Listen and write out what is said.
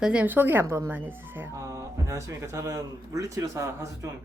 선생님 소개 한 번만 해주세요. 안녕하십니까. 저는 물리치료사 하수종입니다.